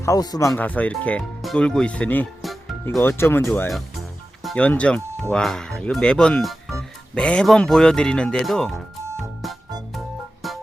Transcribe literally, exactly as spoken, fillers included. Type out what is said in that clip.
하우스만 가서 이렇게 놀고 있으니 이거 어쩌면 좋아요. 연정, 와, 이거 매번 매번 보여드리는데도.